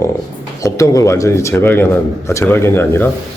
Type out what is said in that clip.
없던 걸 완전히 재발견한, 재발견이 아니라.